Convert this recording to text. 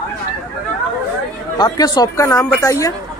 आपके शॉप का नाम बताइए।